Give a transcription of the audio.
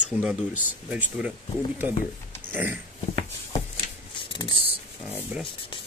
Fundadores, da editora O Lutador. Vamos, abra.